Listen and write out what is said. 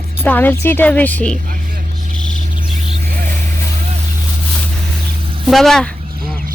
ধানের চিটা বেশি। বাবা।